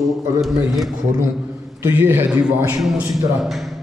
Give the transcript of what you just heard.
तो अगर मैं ये खोलूँ तो ये है जी वाशरूम उसी तरह।